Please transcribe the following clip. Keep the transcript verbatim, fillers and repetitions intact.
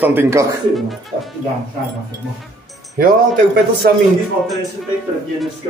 Kantinkách. Tak to dám, dám. Jo, to je úplně to samý. Tady prvně dneska.